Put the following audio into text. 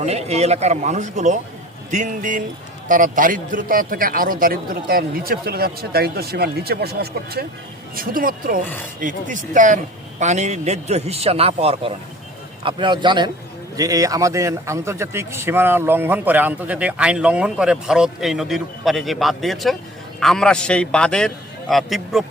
এই এলাকার মানুষগুলো দিন দিন তারা দারিদ্রতা থেকে আরও দারিদ্রতার নিচে চলে যাচ্ছে, দারিদ্র সীমার নিচে বসবাস করছে, শুধুমাত্র এই তিস্তার পানির ন্যায্য হিস্সা না পাওয়ার কারণে। আপনারা জানেন যে এই আমাদের আন্তর্জাতিক সীমানা লঙ্ঘন করে, আন্তর্জাতিক আইন লঙ্ঘন করে ভারত এই নদীর পারে যে বাঁধ দিয়েছে, আমরা সেই বাঁধের তীব্র